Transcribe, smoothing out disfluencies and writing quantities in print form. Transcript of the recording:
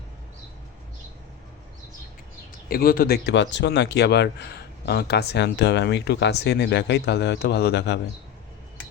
এগুলো তো দেখতে পাচ্ছ, নাকি আবার কাছে আনতে হবে? আমি একটু কাছে এনে দেখাই, তাহলে হয়তো ভালো দেখাবে।